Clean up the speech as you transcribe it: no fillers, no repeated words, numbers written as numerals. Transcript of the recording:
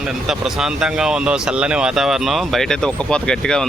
ఎంత ప్రశాంతంగా ఉందో, చల్లని వాతావరణం. బయట అయితే ఉక్కపోత గట్టిగా ఉంది.